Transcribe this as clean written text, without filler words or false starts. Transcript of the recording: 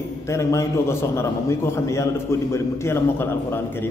Tey nag maa ngi toog a Soxna Rama, muy koo xam ne Yàlla daf koo dimbali mu teel a mokkal Alxuraan karim.